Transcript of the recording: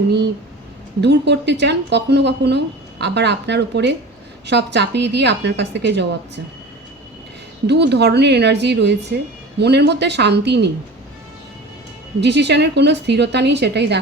উনি দূর করতে চান, কখনো কখনো আবার আপনার ওপরে সব চাপিয়ে দিয়ে আপনার কাছ থেকে জবাব চান। দু ধরনের এনার্জি রয়েছে। মনের মধ্যে শান্তি নেই, ডিসিশনের কোনো স্থিরতা নেই, সেটাই।